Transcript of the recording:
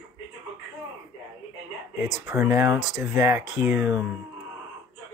It's a vacuum, Daddy, and that It's pronounced vacuum.